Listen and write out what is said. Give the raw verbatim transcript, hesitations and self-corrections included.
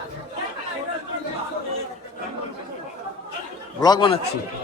Blog বানাচ্ছি।